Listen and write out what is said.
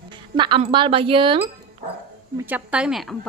ដាក់អំបិលរបស់យើងមកចាប់ទៅនេះអំបិល។